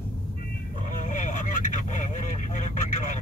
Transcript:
على المكتب، ورا البنك العربي.